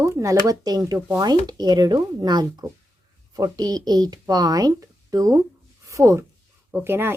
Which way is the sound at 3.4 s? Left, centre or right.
Right.